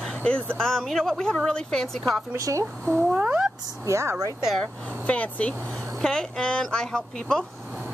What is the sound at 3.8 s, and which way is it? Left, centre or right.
Speech, right.